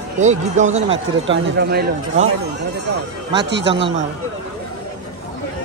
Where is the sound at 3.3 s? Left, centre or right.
Right.